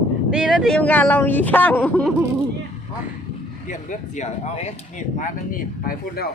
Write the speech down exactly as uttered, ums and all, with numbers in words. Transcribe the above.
ดีนะทีมงานเรามีช่าง เปลี่ยนเลือดเสียเอามีดมาทั้งมีดไปพูดแล้ว